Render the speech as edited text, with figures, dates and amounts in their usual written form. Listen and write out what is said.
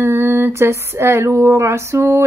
تسألوا رسول.